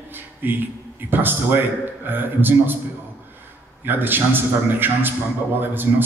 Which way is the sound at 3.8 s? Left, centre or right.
Right.